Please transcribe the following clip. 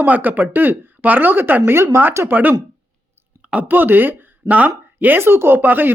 பரலோக தன்மையில் மாற்றப்படும். அப்போது நாம் இயேசுவுக்கு ஒப்பாக.